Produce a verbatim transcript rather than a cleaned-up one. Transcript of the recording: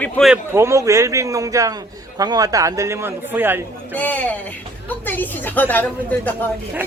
서귀포의 보목 웰빙 농장 관광 왔다 안 들리면 후회할. 네, 꼭 들리시죠, 다른 분들도.